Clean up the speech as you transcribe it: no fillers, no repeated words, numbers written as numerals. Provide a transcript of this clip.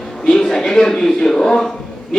ನೀವು second year PUC ಅವರು.